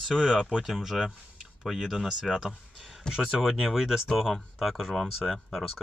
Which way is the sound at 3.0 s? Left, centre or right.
Centre.